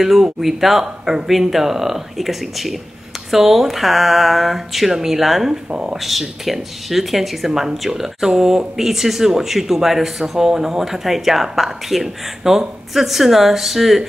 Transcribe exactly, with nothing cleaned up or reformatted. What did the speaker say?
录 without Irvin 的一个星期。So 他去了米兰 for 十天，十天其实蛮久的。So 第一次是我去迪拜的时候，然后他在家八天，然后这次呢是。